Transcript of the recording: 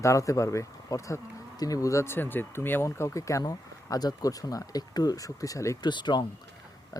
দাঁড়াতে পারবে। অর্থাৎ তিনি বোঝাচ্ছেন যে তুমি এমন কাউকে কেন আজাদ করছো না একটু শক্তিশালী, একটু স্ট্রং।